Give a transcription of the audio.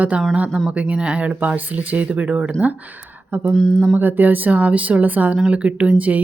തവണ നമുക്കിങ്ങനെ അയാൾ പാഴ്സൽ ചെയ്ത് വിടും ഇവിടുന്ന്. അപ്പം നമുക്ക് അത്യാവശ്യം ആവശ്യമുള്ള സാധനങ്ങൾ കിട്ടുകയും ചെയ്യും.